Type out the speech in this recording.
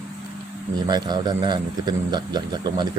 มีไม้เท้าด้านหน้านี่ที่เป็นหยักหยักหยักลงมานี่คือ